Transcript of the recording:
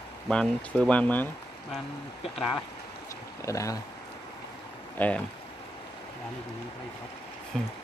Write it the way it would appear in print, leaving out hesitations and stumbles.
បានធ្វើបានបាន បានពាក់កណ្ដាល កណ្ដាលអែម កណ្ដាលនេះមានត្រីសរុប។